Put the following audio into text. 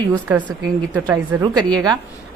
Use कर सकेंगी, तो ट्राई ज़रूर करिएगा।